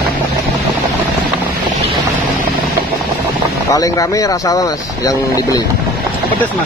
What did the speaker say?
Paling rame rasa apa, Mas, yang dibeli? Pedas, Mas.